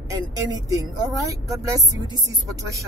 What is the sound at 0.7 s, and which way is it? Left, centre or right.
Speech, centre.